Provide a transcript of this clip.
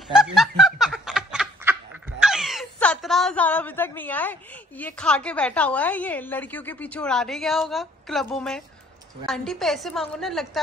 17,000 अभी तक नहीं आए। ये खा के बैठा हुआ है, ये लड़कियों के पीछे उड़ाने गया होगा क्लबों में। आंटी पैसे मांगो ना, लगता।